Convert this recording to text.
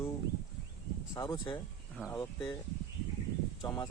સારું છે. આ વખતે ચોમાસા.